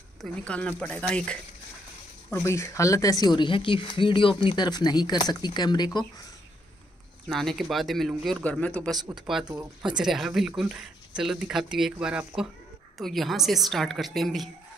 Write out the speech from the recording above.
तो निकालना पड़ेगा एक। और भाई हालत ऐसी हो रही है कि वीडियो अपनी तरफ नहीं कर सकती कैमरे को, नहाने के बाद ही मिलूंगी। और घर में तो बस उत्पात हो मच रहा है बिल्कुल। चलो दिखाती हूँ एक बार आपको। तो यहाँ से स्टार्ट करते हैं भाई।